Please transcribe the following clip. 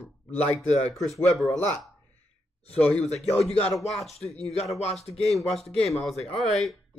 liked Chris Webber a lot. So he was like, "Yo, you gotta watch the game, watch the game." I was like, "All right."